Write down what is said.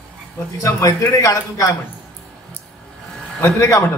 मग तिच्या मैत्रिणी गाण्यातून काय म्हणते? मैत्रिणी काय म्हणतात?